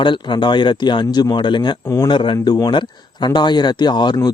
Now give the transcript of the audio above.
Model 2005 மாடலுங்க. Owner 2 owner. 2600.